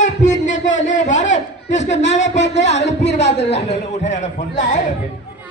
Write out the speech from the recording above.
पिरलेकोले भएर त्यसको नामै बदलेर हामीले पीरबहादुर राख्यौँ। उठाइहाल फोन। ल है।